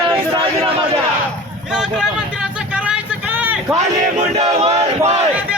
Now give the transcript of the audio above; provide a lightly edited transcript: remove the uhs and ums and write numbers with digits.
राजीनामा द्या. या गृहमंत्र्याचं करायचं काय? खाली मुंड वर पाय.